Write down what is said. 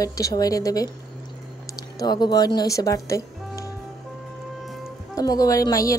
সবাই দেবে। তো অগো বন্য হয়েছে বাড়তে। তো মগো বাড়ি মাইয়ের।